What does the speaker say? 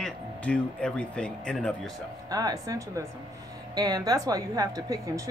Do everything in and of yourself. Essentialism. And that's why you have to pick and choose.